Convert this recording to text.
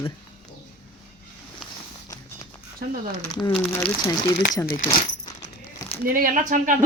ಚಂದ ಅದಾವ್ರಿ. ಹ್ಞೂ, ಅದು ಚಂದ ಐತಿ, ಇದು ಚಂದ ಐತಿ. ನಿನಗೆಲ್ಲ ಚಂದ.